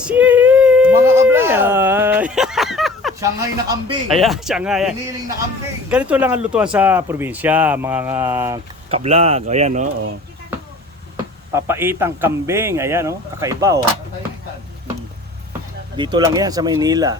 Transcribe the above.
Mga kablog! Ay. Shanghai na kambing. Ayan, siya nga. Ayan. Giniling na kambing. Ganito lang ang lutuan sa probinsya, mga kablag. Ayan, oh. Oh. Papaitang kambing, ayan, oh. Kakaiba, oh. Dito lang yan sa Maynila.